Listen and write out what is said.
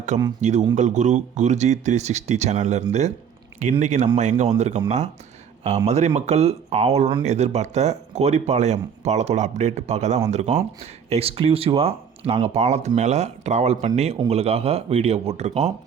வணக்கம். இது உங்கள் குருஜி 360 சேனல்லேருந்து. இன்றைக்கி நம்ம எங்கே வந்திருக்கோம்னா, மதுரை மக்கள் ஆவலுடன் எதிர்பார்த்த கோரிப்பாளையம் பாலத்தோட அப்டேட் பார்க்க தான் வந்திருக்கோம். எக்ஸ்க்ளூசிவாக நாங்கள் பாலத்து மேலே ட்ராவல் பண்ணி உங்களுக்காக வீடியோ போட்டிருக்கோம்.